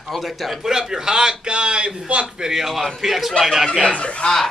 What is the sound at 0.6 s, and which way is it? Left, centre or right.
A man's voice, centre.